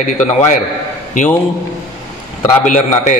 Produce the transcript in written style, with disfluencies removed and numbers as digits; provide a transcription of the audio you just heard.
Dito ng wire, yung traveler natin.